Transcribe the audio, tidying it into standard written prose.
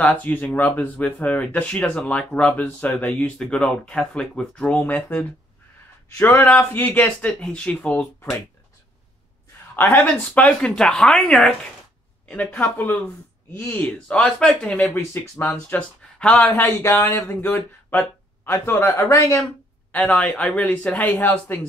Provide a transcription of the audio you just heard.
Starts using rubbers with her. She doesn't like rubbers, so they use the good old Catholic withdrawal method. Sure enough, you guessed it, she falls pregnant. I haven't spoken to Hynek in a couple of years. Oh, I spoke to him every 6 months, just, hello, how you going, everything good? But I thought, I rang him, and I really said, hey, how's things?